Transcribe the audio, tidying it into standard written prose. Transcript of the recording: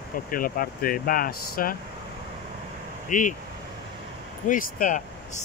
Proprio la parte bassa, e questa